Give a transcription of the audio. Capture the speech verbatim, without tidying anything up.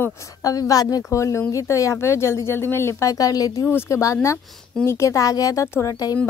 अभी बाद में खोल लूँगी। तो यहाँ पे जल्दी जल्दी मैं लिपाई कर लेती हूँ। उसके बाद ना निकेत आ गया था थोड़ा टाइम।